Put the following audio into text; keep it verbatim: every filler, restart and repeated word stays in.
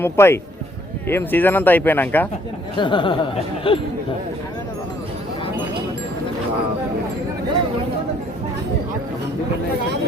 ముప్పై. ఏం సీజన్ అంతా అయిపోయినాక.